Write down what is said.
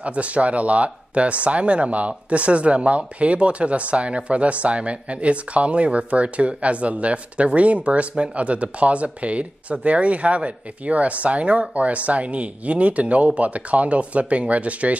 Of the strata lot. The assignment amount, this is the amount payable to the assignor for the assignment and is commonly referred to as the lift. The reimbursement of the deposit paid. So there you have it. If you're a assignor or assignee, you need to know about the condo flipping registration.